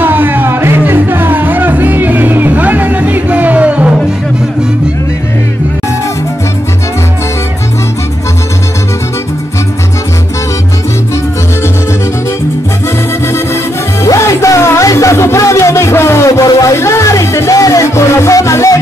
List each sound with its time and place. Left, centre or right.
0.0 s music: right
14.0 s music: left